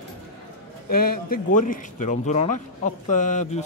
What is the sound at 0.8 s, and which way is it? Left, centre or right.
Speech, left.